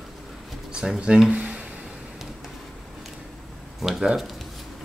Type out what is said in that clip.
Same thing, like that.